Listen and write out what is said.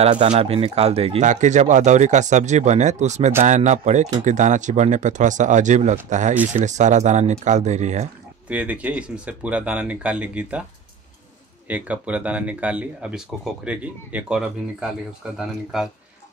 सारा दाना भी निकाल देगी, ताकि जब अदौरी का सब्जी बने तो उसमें दाना न पड़े, क्योंकि दाना चिबड़ने पे थोड़ा सा अजीब लगता है, इसलिए सारा दाना निकाल दे रही है। तो ये देखिए इसमें से पूरा दाना निकाल ली गीता, एक का पूरा दाना निकाल ली। अब इसको खोखरेगी, एक और अभी निकाल ली, उसका दाना निकाल।